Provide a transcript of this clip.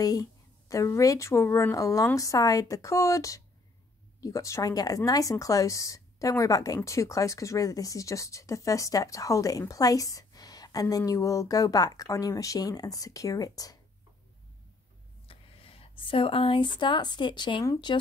The ridge will run alongside the cord. You've got to try and get as nice and close. Don't worry about getting too close because really this is just the first step to hold it in place, and then you will go back on your machine and secure it. So I start stitching just